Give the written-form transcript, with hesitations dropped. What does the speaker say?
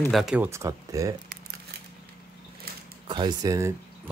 だけを使って海鮮。